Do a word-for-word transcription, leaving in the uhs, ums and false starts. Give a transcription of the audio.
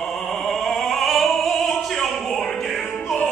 Oh, c'è amor che.